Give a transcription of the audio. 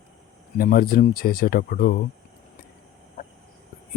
నిమజ్జనం చేసేటప్పుడు.